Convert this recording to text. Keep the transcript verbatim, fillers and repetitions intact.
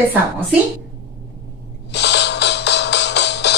Empezamos, ¿sí?